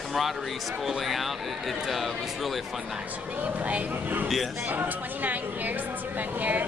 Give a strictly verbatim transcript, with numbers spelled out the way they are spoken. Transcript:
Camaraderie spoiling out. It, it uh, was really a fun night. That you played. Yes. It's been twenty-nine years since you've been here.